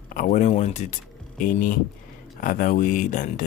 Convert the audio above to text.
I wouldn't want it any other way than this.